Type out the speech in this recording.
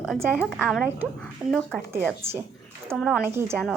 যাই হোক, আমরা একটু নখ কাটতে যাচ্ছি, তোমরা অনেকেই জানো।